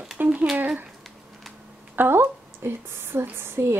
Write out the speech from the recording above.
In here. Oh, it's, let's see.